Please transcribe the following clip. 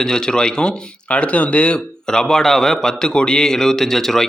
லட்ச ரூபாய்க்கும், அடுத்து வந்து ரபாடாவை 10 கோடியே 75 லட்ச ரூபாய்க்கும்.